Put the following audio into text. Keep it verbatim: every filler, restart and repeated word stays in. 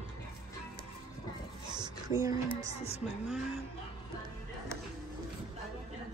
It's clearance. This is my mom.